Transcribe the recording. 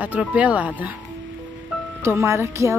Atropelada. Tomara que ela